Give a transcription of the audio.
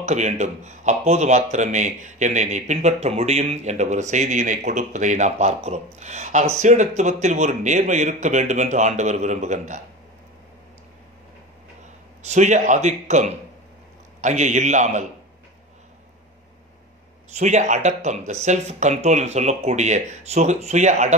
வேண்டும், அப்போது மாத்திரமே என்னை நீ பின்பற்ற முடியும் என்ற ஒரு செய்தியினை கொடுப்பதை நாம் பார்க்கிறோம். ஆக சீடத்துவத்தில் ஒரு நேர்மை இருக்க வேண்டும் என்று ஆண்டவர் விரும்புகின்றார். சுய ஆதிக்கம் அங்கே இல்லாமல் சுய அடக்கம், the self control என்று சொல்லக்கூடிய சுய அடக்கம்.